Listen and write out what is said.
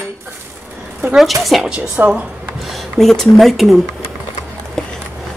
Make the grilled cheese sandwiches. So let me get to making them.